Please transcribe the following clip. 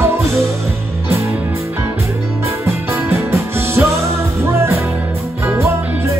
Older. Shudder and pray one day.